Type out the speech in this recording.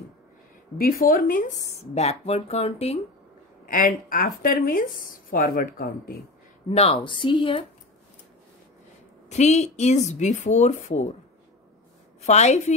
Before means backward counting and after means forward counting. Now see here, 3 is before 4, 5